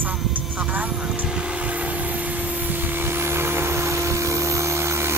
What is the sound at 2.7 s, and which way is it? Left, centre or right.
Aircraft, right.